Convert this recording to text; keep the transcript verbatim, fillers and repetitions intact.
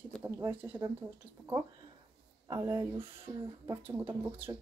To tam dwadzieścia siedem to jeszcze spoko, ale już chyba w ciągu tam dwóch, trzech.